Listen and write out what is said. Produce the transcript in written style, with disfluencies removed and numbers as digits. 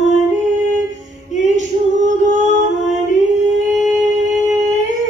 এসো।